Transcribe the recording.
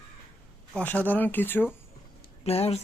অসাধারণ কিছু প্লেয়ার্স।